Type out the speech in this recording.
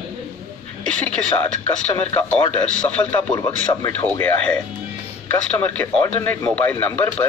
इसी के साथ कस्टमर का ऑर्डर सफलतापूर्वक सबमिट हो गया है। कस्टमर के alternate mobile number पर।